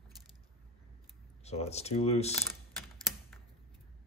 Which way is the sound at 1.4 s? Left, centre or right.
Centre.